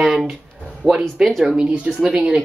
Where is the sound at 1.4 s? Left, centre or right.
Right.